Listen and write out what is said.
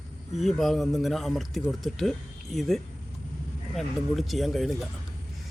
ഈ ഭാഗം ഒന്നിങ്ങനെ അമർത്തി കൊടുത്തിട്ട് ഇത് രണ്ടും കൂടി ചെയ്യാൻ കഴിയണില്ല.